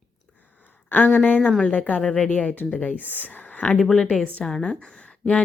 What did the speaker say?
അങ്ങനെ നമ്മളുടെ കറി റെഡി ആയിട്ടുണ്ട് ഗൈസ്. അടിപൊളി ടേസ്റ്റാണ്. ഞാൻ.